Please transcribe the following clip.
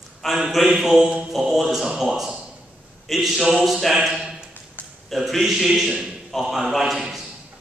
I'm grateful for all the support. It shows that the appreciation of my writings.